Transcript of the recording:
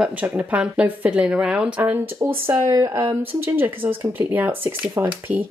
Up and chuck in a pan, no fiddling around. And also some ginger, because I was completely out, 65p.